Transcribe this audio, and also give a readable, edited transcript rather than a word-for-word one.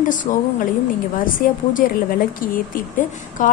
ஸ்லோகங்களையும் நீங்கள் வரிசையாக பூஜை அறையில் விளக்கி ஏற்றிட்டு.